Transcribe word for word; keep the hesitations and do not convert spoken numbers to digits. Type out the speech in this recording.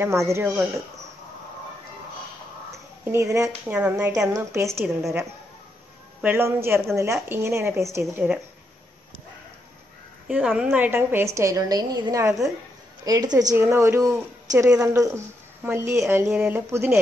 മധുരമൊക്കെ ഉണ്ട്. ഇനി ഇതിനെ ഞാൻ നന്നായിട്ട് അന്ന് പേസ്റ്റ് ചെയ്തുകൊണ്ട് വരാം. വെള്ളമൊന്നും ചേർക്കുന്നില്ല, ഇങ്ങനെ തന്നെ പേസ്റ്റ് ചെയ്തിട്ട് വരാം. ഇത് നന്നായിട്ടങ്ങ് പേസ്റ്റ് ആയിട്ടുണ്ട്. ഇനി ഇതിനകത്ത് എടുത്ത് വെച്ചിരിക്കുന്ന ഒരു ചെറിയ തണ്ട് മല്ലി മല്ലിയില പുതിന.